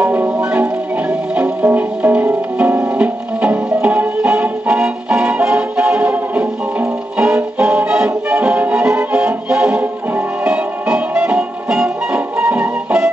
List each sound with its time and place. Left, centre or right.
0.0 s music: right
0.4 s music: centre